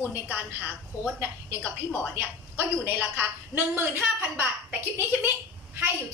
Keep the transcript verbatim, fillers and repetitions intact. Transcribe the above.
ในการหาโค้ชเนี่ยอย่างกับพี่หมอเนี่ยก็อยู่ในราคา หนึ่งหมื่นห้าพัน บาท แต่คลิปนี้คลิปนี้ให้อยู่